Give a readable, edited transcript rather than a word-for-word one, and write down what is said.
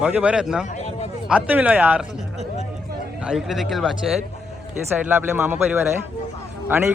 भाऊजी बरे आहेत ना? आत्ता मिलो यार. हा, इकडे देखील भाचे आहेत. हे साईडला आपले मामा परिवार आहे आणि.